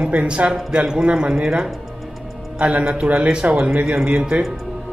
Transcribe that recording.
Compensar de alguna manera a la naturaleza o al medio ambiente.